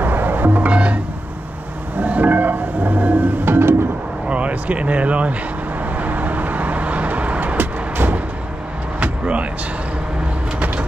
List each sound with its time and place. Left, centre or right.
0.0 s music: right
0.7 s music: right
2.0 s music: right
3.4 s music: right
4.3 s speech: right
5.8 s vehicle: right
7.5 s vehicle: right
9.0 s vehicle: right